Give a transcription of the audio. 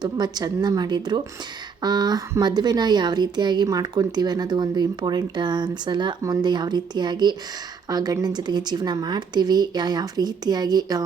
ತುಂಬ ಚೆಂದ ಮಾಡಿದರು. ಮದುವೆನ ಯಾವ ರೀತಿಯಾಗಿ ಮಾಡ್ಕೊತೀವಿ ಅನ್ನೋದು ಒಂದು ಇಂಪಾರ್ಟೆಂಟ್ ಅನಿಸಲ್ಲ. ಮುಂದೆ ಯಾವ ರೀತಿಯಾಗಿ ಗಂಡನ ಜೊತೆಗೆ ಜೀವನ ಮಾಡ್ತೀವಿ, ಯಾವ ರೀತಿಯಾಗಿ.